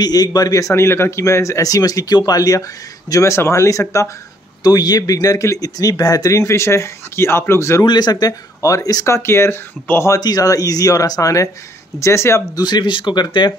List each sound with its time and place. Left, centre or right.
0.0 s speech: left
3.1 s speech: left
4.6 s speech: left
7.8 s speech: left
10.0 s speech: left
12.5 s speech: left